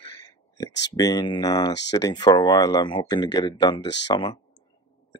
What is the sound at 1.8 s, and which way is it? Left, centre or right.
Speech, centre.